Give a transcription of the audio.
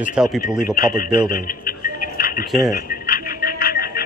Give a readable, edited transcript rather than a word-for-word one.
Just tell people to leave a public building. You can't.